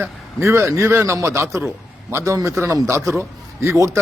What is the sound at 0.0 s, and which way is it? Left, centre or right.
Speech, right.